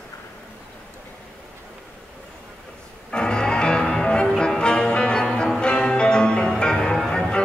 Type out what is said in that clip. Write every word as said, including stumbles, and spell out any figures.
(no speech)